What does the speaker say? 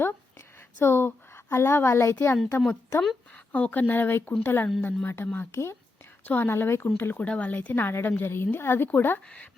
So అలా వాళ్ళైతే అంతా మొత్తం ఒక 40 కుంటలు ఉందన్నమాట మాకి. సో ఆ 40 కుంటలు కూడా వాళ్ళైతే నాటడం జరిగింది. అది కూడా.